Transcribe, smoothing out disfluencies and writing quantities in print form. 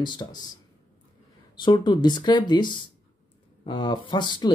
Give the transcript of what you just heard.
Stars. So to describe this, first.